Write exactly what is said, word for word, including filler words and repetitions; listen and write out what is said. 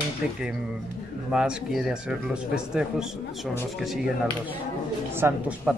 Gente que más quiere hacer los festejos son los que siguen a los santos patronos.